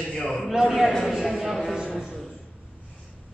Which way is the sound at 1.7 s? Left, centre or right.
Centre.